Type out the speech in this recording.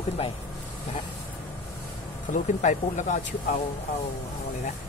ขึ้นไปนะฮะ ทะลุขึ้นไปปุ๊บแล้วก็เอาอะไรนะ